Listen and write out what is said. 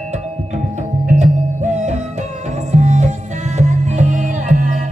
(no speech)